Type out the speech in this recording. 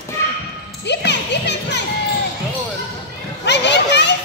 Defense, defense, guys. Right there, guys.